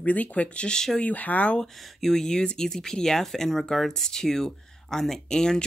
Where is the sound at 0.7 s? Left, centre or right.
Centre.